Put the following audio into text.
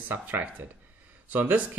Subtracted. So in this